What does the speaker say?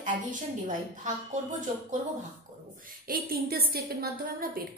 Addition, divide, ভাগ করব, যোগ করব, ভাগ করব, এই তিনটে স্টেপের মাধ্যমে আমরা বের।